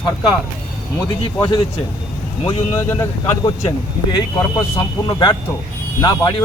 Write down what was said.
সরকার মোদিজি পয়সা দিচ্ছেন, মোদি উন্নয়নের জন্য কাজ করছেন, কিন্তু এই কর্পোরেশন সম্পূর্ণ ব্যর্থ। না বাড়ি।